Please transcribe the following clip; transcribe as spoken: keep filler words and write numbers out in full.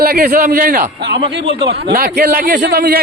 লাগিয়েছে আমি জানি না। আমাকেই বলতে পারত। না, কে লাগিয়েছে তো আমি জানি।